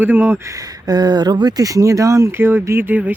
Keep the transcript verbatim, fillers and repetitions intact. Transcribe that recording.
Будемо е, робити сніданки, обіди,